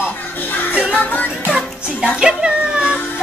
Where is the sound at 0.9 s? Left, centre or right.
Left.